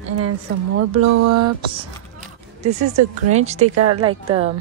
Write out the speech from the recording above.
And then some more blow-ups. This is the Grinch. They got like the